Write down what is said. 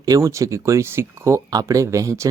એવું છે કે કોઈ સિક્કો આપણે વહેંચણી.